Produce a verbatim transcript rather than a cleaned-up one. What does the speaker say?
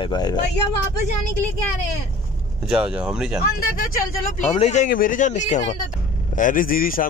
Bye bye. भैया वापस जाने के लिए कह रहे हैं। जाओ जाओ, हम नहीं जानते। अंदर तो चल चलो प्लीज। हम नहीं जाएंगे, मेरे जाने से क्या होगा? हैरिस दीदी शाम।